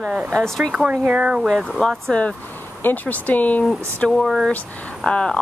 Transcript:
A street corner here with lots of interesting stores.